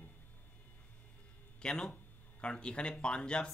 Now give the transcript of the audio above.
কেন? কারণ এখানে পাঞ্জাব।